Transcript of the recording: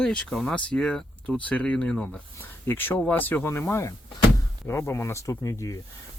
У нас є тут серійний номер. Якщо у вас його немає, робимо наступні дії.